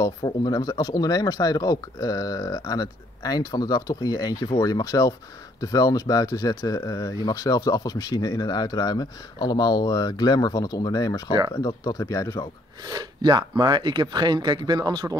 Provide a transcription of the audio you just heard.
Voor ondernemers. Want als ondernemer sta je er ook aan het eind van de dag toch in je eentje voor. Je mag zelf de vuilnis buiten zetten, je mag zelf de afwasmachine in en uitruimen. Allemaal glamour van het ondernemerschap. Ja. En dat heb jij dus ook. Ja, maar ik heb geen... Kijk, ik ben een ander soort